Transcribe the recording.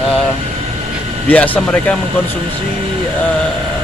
Biasa mereka mengkonsumsi.